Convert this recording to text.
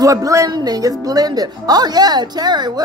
We're blending. It's blended. Oh, yeah, Terry.